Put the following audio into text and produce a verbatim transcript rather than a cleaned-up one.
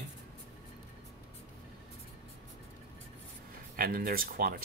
And then there's quantitative.